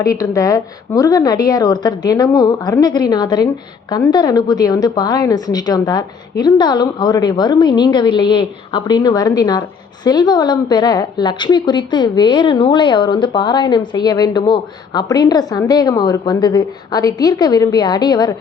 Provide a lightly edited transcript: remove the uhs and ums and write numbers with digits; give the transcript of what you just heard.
பாடிட்டு இருந்த முருகன் அடியார் ஒருத்தர் தினமும் அருணகிரிநாதரின் கந்தர் அனுபூதியை வந்து பாராயணம் செஞ்சுட்டு வந்தார். இருந்தாலும் அவருடைய வறுமை நீங்கவில்லையே அப்படின்னு வருந்தினார். செல்வ வளம் பெற லக்ஷ்மி குறித்து வேறு நூலை அவர் வந்து பாராயணம் செய்ய வேண்டுமோ அப்படின்ற சந்தேகம் அவருக்கு வந்தது. அதை தீர்க்க விரும்பிய அடியவர்.